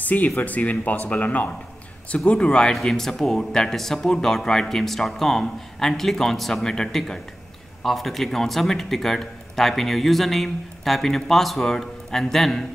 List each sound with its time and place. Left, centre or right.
0.0 s speech: left; by 12.6 s centre